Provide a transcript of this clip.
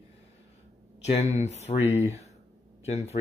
Gen 3.